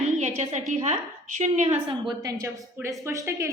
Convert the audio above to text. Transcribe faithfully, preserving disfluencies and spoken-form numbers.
याच्यासाठी हा शून्य हा संबोध त्यांच्या पुढे स्पष्ट केला.